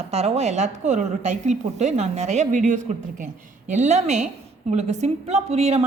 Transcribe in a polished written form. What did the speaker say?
தரவாக எல்லாத்துக்கும் ஒரு ஒரு டைட்டில் போட்டு நான் நிறைய வீடியோஸ் கொடுத்துருக்கேன். எல்லாமே உங்களுக்கு சிம்பிளாக புரிகிற.